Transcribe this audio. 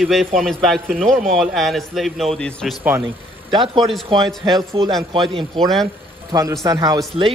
Waveform is back to normal and a slave node is responding. That part is quite helpful and quite important to understand how a slave